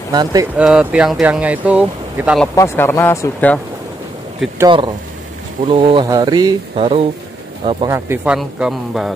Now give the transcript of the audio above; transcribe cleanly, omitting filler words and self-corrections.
Nanti tiang-tiangnya itu kita lepas karena sudah dicor 10 hari baru pengaktifan kembali.